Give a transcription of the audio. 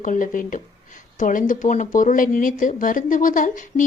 கொள்ள வேண்டும். தொலைந்து போன பொருளை நினைத்து வருந்துவதால் நீ